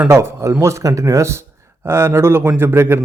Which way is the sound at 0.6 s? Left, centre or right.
Right.